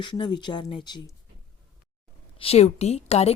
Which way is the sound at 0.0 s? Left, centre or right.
Centre.